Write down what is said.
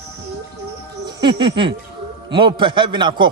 Mopɛ heaven akɔ.